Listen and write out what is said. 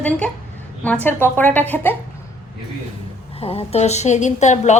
দিনকে মাছের পকোড়াটা খেতে। হ্যাঁ, তো সেদিন তার ব্লগ।